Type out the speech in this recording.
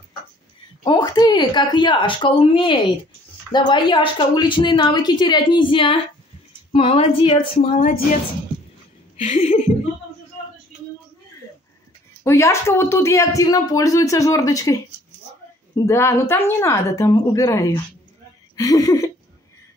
Ух ты, как Яшка умеет. Давай, Яшка, уличные навыки терять нельзя. Молодец, молодец. Ну, Яшка вот тут ей активно пользуется жердочкой. Да, но там не надо, там убирай ее.